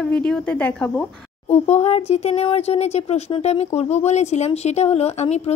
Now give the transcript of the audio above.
ভিডিওতে দেখাবো। উপহার জিতে নেওয়ার জন্য যে প্রশ্নটা আমি করব বলেছিলাম সেটা হলো, আমি